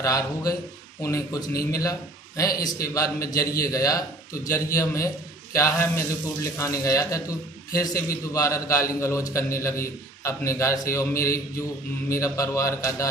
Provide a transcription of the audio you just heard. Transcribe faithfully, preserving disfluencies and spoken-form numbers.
फरार हो गए, उन्हें कुछ नहीं मिला है। इसके बाद मैं जरिए गया तो जरिए में क्या है, मैं रिपोर्ट लिखाने गया था तो फिर से भी दोबारा गाली गलौज करने लगी अपने घर से, और मेरे जो मेरा परिवार का।